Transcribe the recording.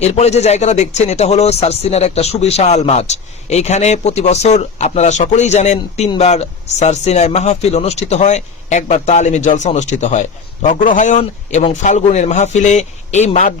এরপরে যে জায়গাটা দেখছেন এটা হলো সারসিনার একটা সুবিশাল মাঠ। এইখানে প্রতি বছর আপনারা সকলেই জানেন তিনবার ছারছীনায় মাহফিল অনুষ্ঠিত হয়, একবার তালিমি জলসা অনুষ্ঠিত হয়। অগ্রহায়ণ এবং ফাল্গুনের মাহফিলে এই মাঠ।